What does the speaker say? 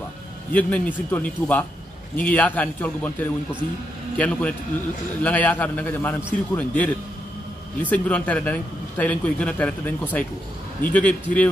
Yëg nañ ni fi ñu toll nii Touba ñi ngi yaakaar ni col gu bon tere wuñ ko fii. Kenn ku ne la nga yaakaar ne da nga maanaam firiku nañ, déedéet. Li sëñ bi doon tere danañ tey lañ koy gën a tere te dañ ko saytu. Ñi jógee ci réew.